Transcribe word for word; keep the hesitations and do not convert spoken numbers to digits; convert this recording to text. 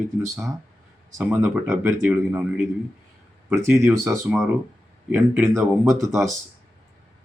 ಸಹ ಸಂಬಂಧಪಟ್ಟ ಅಭ್ಯರ್ಥಿಗಳಿಗೆ ನಾವು ನೀಡಿದ್ವಿ. ಪ್ರತಿ ದಿವಸ ಸುಮಾರು ಎಂಟರಿಂದ ಒಂಬತ್ತು ತಾಸು.